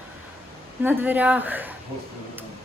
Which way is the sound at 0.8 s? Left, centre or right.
Centre.